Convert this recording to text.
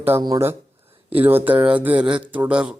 അങ്ങോട്ട് 27-ാം തീയതി വരെ തുടർ.